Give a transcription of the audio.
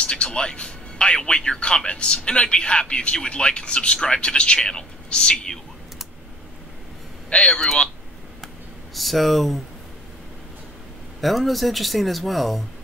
To life. I await your comments, and I'd be happy if you would like and subscribe to this channel. See you. Hey everyone. So, that one was interesting as well.